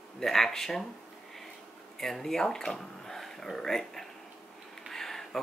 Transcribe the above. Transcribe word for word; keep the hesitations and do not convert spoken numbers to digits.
The action and the outcome. All right.